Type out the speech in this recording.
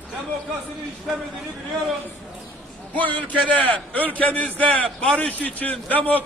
Demokrasinin işlemediğini biliyoruz. Bu ülkede, ülkemizde barış için demokrasi.